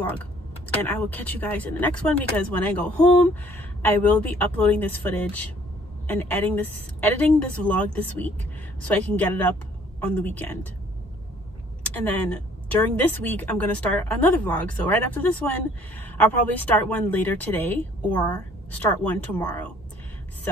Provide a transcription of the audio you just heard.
Vlog. And I will catch you guys in the next one, because when I go home, I will be uploading this footage and editing this vlog this week so I can get it up on the weekend. And then during this week, I'm gonna start another vlog. So right after this one, I'll probably start one later today or start one tomorrow.